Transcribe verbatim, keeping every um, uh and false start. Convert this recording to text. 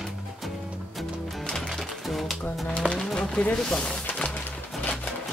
どうかな、開けれるかな。